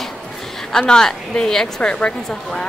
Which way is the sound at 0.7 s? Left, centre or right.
Centre.